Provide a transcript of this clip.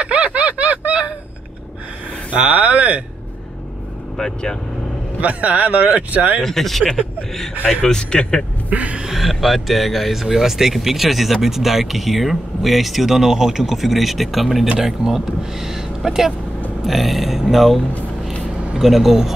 Ale! But yeah. No shine. I go scared. But guys, we was taking pictures. It's a bit dark here. We still don't know how to configure the camera in the dark mode. But yeah, now we're gonna go.